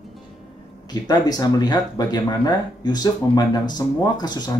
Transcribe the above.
Kita bisa melihat bagaimana Yusuf memandang semua kesusahan.